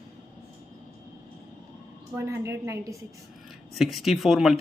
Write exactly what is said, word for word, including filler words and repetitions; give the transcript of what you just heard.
One hundred ninety six. Sixty four multi.